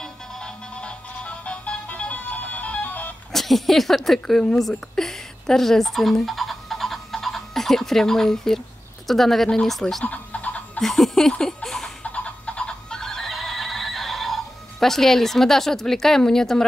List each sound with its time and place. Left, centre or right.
0.0 s music: centre
3.3 s speech: centre
4.5 s fowl: centre
9.0 s speech: centre
10.0 s a sound: left
10.8 s laughter: centre
12.0 s neigh: centre